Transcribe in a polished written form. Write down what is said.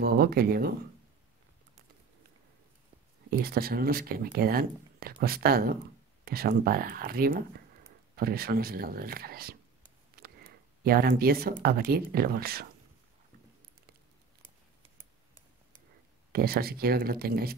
Bobo que llevo. Y estos son los que me quedan del costado, que son para arriba, porque son los del lado del revés. Y ahora empiezo a abrir el bolso. Que eso sí quiero que lo tengáis.